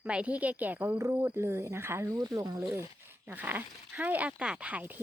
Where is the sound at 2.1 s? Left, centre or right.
Right.